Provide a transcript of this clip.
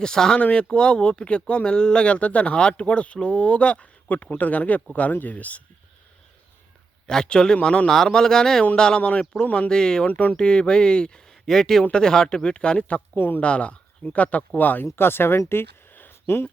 సహనం ఎక్కువ, ఓపిక ఎక్కువ, మెల్లగా వెళ్తుంది. దాని హార్ట్ కూడా స్లోగా కొట్టుకుంటుంది కనుక ఎక్కువ కాలం జీవిస్తుంది. యాక్చువల్లీ మనం నార్మల్గానే ఉండాలా. మనం ఎప్పుడు మనది 120/80 ఉంటుంది హార్ట్ బీట్, కానీ తక్కువ ఉండాలా, ఇంకా తక్కువ, ఇంకా 70.